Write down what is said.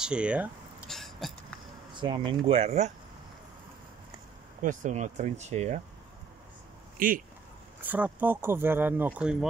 Siamo in guerra, questa è una trincea e fra poco verranno coinvolti.